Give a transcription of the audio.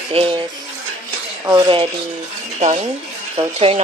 Is already done. So turn